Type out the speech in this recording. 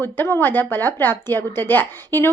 ಉತ್ತಮವಾದ ಫಲ ಪ್ರಾಪ್ತಿಯಾಗುತ್ತದೆ. ಇನ್ನು.